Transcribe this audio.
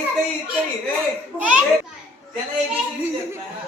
इथं, इथं, ए, ए. त्याला ABCD देत नाही, हा.